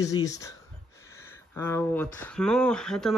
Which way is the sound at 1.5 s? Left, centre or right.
Centre.